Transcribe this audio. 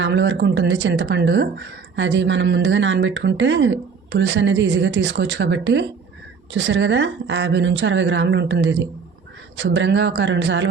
గ్రాముల వరకు ఉంటుంది చింతపండు. అది మనం ముందుగా నానబెట్టుకుంటే పులుసు అనేది ఈజీగా తీసుకోవచ్చు కాబట్టి. చూసారు కదా, 50 నుంచి 60 గ్రాములు ఉంటుంది ఇది. శుభ్రంగా ఒక 2 సార్లు.